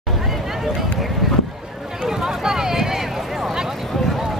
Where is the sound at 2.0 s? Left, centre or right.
Centre.